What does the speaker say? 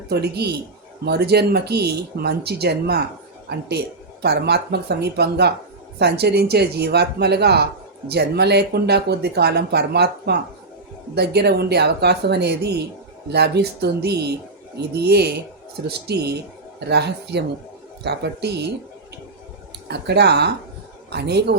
తొలగి మరుజన్మకి మంచి జన్మ అంటే పరమాత్మకు సమీపంగా సంచరించే జీవాత్మలుగా జన్మ లేకుండా కొద్ది కాలం పరమాత్మ దగ్గర ఉండే అవకాశం అనేది లభిస్తుంది. ఇదియే సృష్టి రహస్యము. కాబట్టి అక్కడ అనేక.